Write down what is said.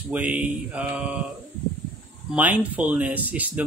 Way, mindfulness is the